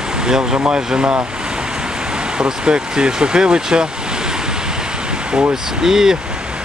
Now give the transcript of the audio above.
Я вже майже на проспекті Шухевича. Ось і.